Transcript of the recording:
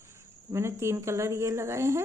मैंने 3 कलर ये लगाए हैं।